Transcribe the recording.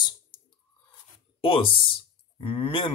Os